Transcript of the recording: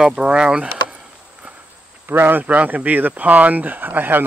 All brown. Brown as brown can be. The pond, I have